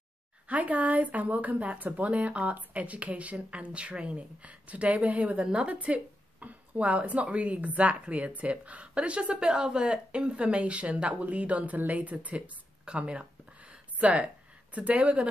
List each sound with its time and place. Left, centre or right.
0.5 s speech: right